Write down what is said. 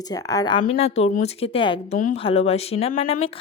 আর আমি না তরমুজ খেতে একদম ভালোবাসি না, মানে আমি।